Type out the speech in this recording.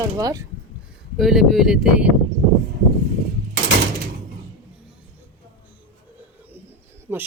Var. Öyle böyle değil.